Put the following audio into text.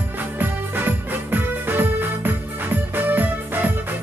(no speech)